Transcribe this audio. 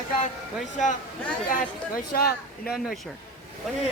900, 900, 900, 900।